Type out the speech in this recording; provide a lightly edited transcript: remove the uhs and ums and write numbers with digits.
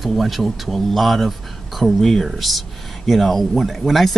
Influential to a lot of careers. You know, when I say